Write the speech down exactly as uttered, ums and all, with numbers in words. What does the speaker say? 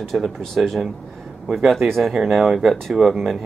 To the precision. We've got these in here now. We've got two of them in here.